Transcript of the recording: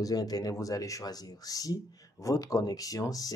Réseau Internet, vous allez choisir. Si votre connexion, c'est